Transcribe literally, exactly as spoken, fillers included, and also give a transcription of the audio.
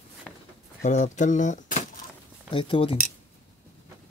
para adaptarla a este botín.